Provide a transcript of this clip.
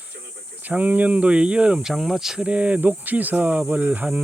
작년도에 여름 장마철에 녹지 사업을 한